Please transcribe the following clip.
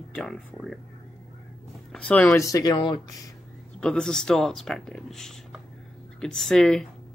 Done for you. So anyways, taking a look, but this is still how it's packaged. You can see.